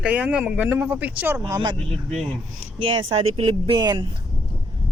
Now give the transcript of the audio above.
Kaya nga, maganda mo pa picture, Muhammad. Philippine. Yes, Hadi Philippine.